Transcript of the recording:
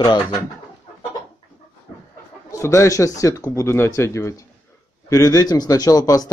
Сразу. Сюда я сейчас сетку буду натягивать. Перед этим сначала поставлю.